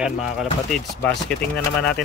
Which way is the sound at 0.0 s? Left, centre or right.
Centre.